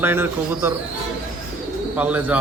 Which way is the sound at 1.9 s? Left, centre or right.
Centre.